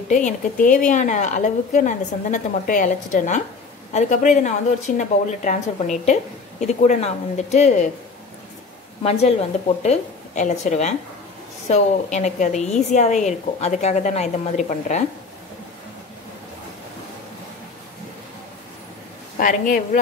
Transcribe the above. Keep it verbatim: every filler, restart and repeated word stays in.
எனக்கு தேவையான அளவுக்கு நான் இந்த சந்தனத்தை மட்டும் இழைச்சிட்டேன்னா அதுக்கப்புறம் இதை நான் வந்து ஒரு சின்ன பவுலில் ட்ரான்ஸ்ஃபர் பண்ணிவிட்டு இது கூட நான் வந்துட்டு மஞ்சள் வந்து போட்டு இழைச்சிருவேன். ஸோ எனக்கு அது ஈஸியாகவே இருக்கும். அதுக்காக தான் நான் இந்த மாதிரி பண்ணுறேன். பாருங்கள் எவ்வளோ.